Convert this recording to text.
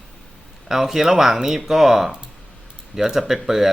เอาโอเคระหว่างนี้ก็ เดี๋ยวจะไปเปิด